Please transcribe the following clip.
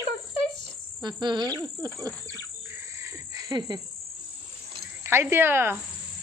ଖାଇଦିଅ।